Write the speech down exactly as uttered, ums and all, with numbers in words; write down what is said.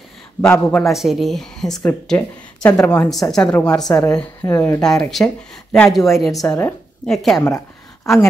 Babu Pallassery script, Chandramohan sir Chandrakumar sir direction, Raju Warrier sir camera. അങ്ങനെ.